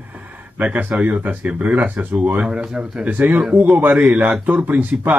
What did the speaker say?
La casa abierta siempre. Gracias, Hugo. No, gracias a usted. El señor Hugo Varela, actor principal.